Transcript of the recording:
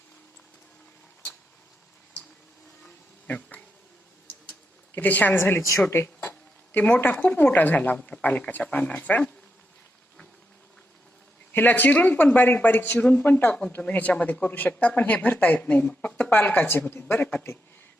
किती छान झाले छोटे. ते मोठा खूप मोठा झाला होता पालकाच्या पानाचा. ह्याला चिरून पण बारीक बारीक चिरून पण टाकून तुम्ही ह्याच्यामध्ये करू शकता, पण हे भरता येत नाही, मग फक्त पालकाचे होते बरं का ते.